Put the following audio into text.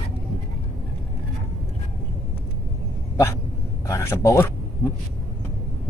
Ah, kana sabaw eh.